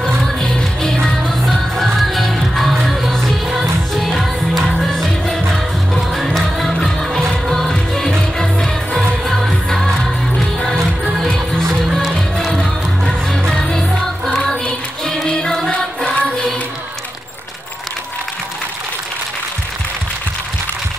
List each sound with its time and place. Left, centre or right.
0.2 s music: centre
11.2 s music: centre